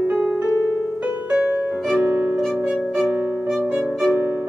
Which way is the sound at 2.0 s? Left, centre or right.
Right.